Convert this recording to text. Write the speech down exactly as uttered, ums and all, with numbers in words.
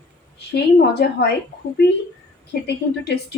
সেই মজা হয়, খুবই খেতে কিন্তু টেস্টি।